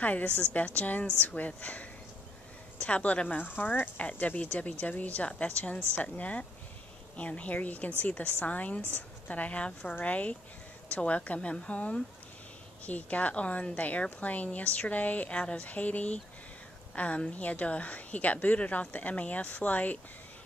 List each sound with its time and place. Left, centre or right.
0.0 s a woman's voice: left